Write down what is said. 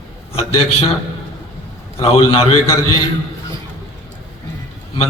अध्यक्ष राहुल नार्वेकरजी.